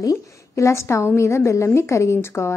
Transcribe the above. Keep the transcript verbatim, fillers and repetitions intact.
ఇలా స్టవ్ మీద బెల్లంని కరిగించుకోవాలి.